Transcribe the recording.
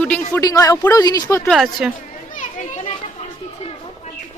Shooting footing হয়, ওপরেও জিনিসপত্র আছে।